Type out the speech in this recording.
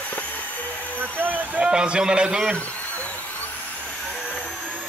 Attention dans la 2.